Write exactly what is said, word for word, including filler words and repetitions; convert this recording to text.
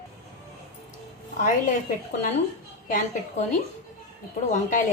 Oil పెట్టుకున్నాను, pan పెట్టుకొని ఇప్పుడు వంకాయలు.